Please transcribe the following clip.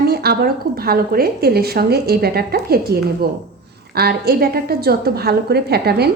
আমি আবারও খুব ভালো করে তেলের সঙ্গে এই ব্যাটারটা ফেটিয়ে নেব। আর এই ব্যাটারটা যত ভালো করে ফেটাবেন।